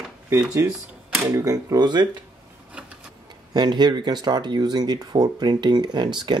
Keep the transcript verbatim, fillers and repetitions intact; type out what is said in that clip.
pages, and you can close it, and here we can start using it for printing and scanning.